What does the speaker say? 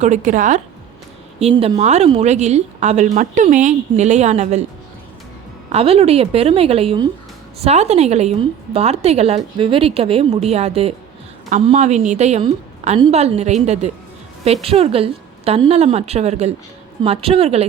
கொடுக்கிறார். இந்த மாறும் உலகில் அவள் மட்டுமே நிலையானவள். அவளுடைய பெருமைகளையும் சாதனைகளையும் வார்த்தைகளால் விவரிக்கவே முடியாது. அம்மாவின் இதயம் அன்பால் நிறைந்தது. பெற்றோர்கள் தன்னலமற்றவர்கள். மற்றவர்களை.